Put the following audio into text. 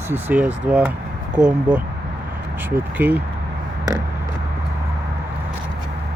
CCS 2 комбо швидкий.